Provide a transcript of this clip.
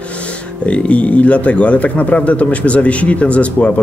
I dlatego, ale tak naprawdę to myśmy zawiesili ten zespół.